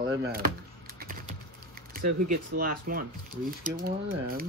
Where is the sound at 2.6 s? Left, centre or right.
Right.